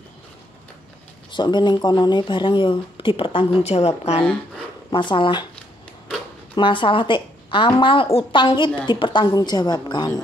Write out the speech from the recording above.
Sok ben ning konone barang yo dipertanggungjawabkan. Masalah tek amal utang ki dipertanggungjawabkan.